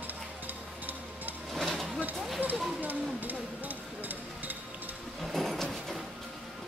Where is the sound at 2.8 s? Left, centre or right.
Right.